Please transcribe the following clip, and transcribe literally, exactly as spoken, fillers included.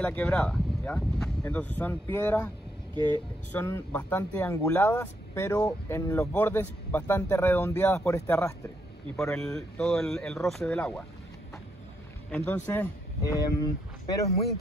La quebrada, ¿ya? Entonces son piedras que son bastante anguladas, pero en los bordes bastante redondeadas por este arrastre y por el, todo el, el roce del agua. Entonces, eh, pero es muy